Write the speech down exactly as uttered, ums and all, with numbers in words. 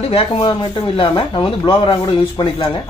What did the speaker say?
வேக்கமாக மட்டும் இல்லாமல் நம்ம வந்து ப்ளோவராக கூட யூஸ் பண்ணிக்கலாங்க.